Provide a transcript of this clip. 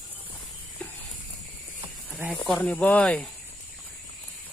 Rekor nih boy.